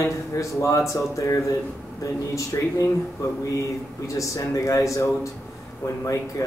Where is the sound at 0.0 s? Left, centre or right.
Left.